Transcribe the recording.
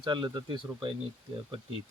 चाललं तर 30 रुपयांनी पट्टी येते.